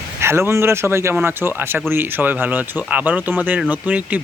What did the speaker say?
Hello বন্ধুরা, সবাই কেমন আছো? আশা করি সবাই ভালো আছো। আবারও তোমাদের নতুন একটি